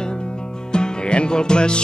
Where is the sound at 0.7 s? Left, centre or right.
Left.